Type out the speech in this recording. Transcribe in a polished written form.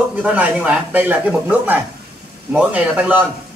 Như thế này nhưng bạn, đây là cái mực nước này, mỗi ngày là tăng lên.